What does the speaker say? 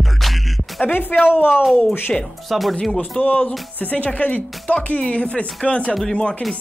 É bem fiel ao cheiro, saborzinho gostoso. Você sente aquele toque refrescância do limão, aquele